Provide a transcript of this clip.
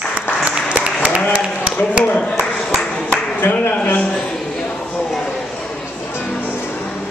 All right, go for it. Count it out now.